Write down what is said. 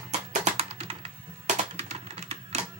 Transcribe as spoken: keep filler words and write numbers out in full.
(no speech)